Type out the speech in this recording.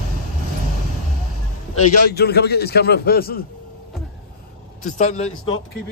There you go. Do you want to come and get this camera person? Just don't let it stop. Keep it.